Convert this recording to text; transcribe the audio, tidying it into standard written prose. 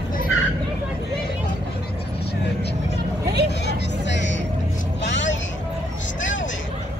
Lying, stealing.